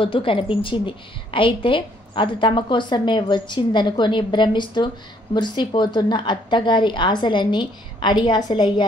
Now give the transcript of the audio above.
కనిపించింది. అయితే అది తమ కోసమే వచ్చిందనుకొని భ్రమిస్తూ మురిసిపోతున్న అత్తగారి ఆశలన్నీ అడియాసలయ్యాయి.